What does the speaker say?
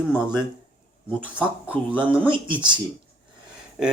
Malı mutfak kullanımı için.